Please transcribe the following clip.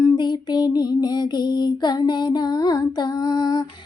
ವಂದಿಪೆ ನಿನಗೆ ಗಣನಾಥ.